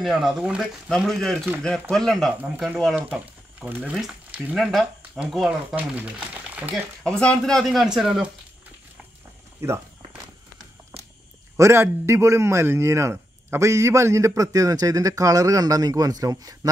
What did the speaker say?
തന്നെയാണ്. അതുകൊണ്ട് നമ്മൾ വിചാരിച്ചു ഇതിനെ കൊല്ലണ്ട, നമുക്ക് കണ്ട് വളർത്താം. കൊല്ല മീൻസ് തിന്നണ്ട, നമുക്ക് വളർത്താമെന്ന് വിചാരിച്ചു. ഓക്കെ, അപ്പോൾ സാധനത്തിന് ആദ്യം കാണിച്ചു തരാലോ. ഇതാ ഒരു അടിപൊളി മലിഞ്ഞീനാണ്. അപ്പോൾ ഈ മലിഞ്ഞിന്റെ പ്രത്യേകത എന്ന് വെച്ചാൽ ഇതിന്റെ കളറ് കണ്ടാൽ നിങ്ങൾക്ക് മനസ്സിലാവും.